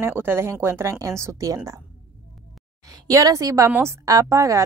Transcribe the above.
Ustedes encuentran en su tienda. Y ahora sí vamos a pagar.